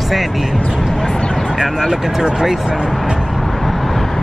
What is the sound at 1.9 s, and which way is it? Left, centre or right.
Speech, centre.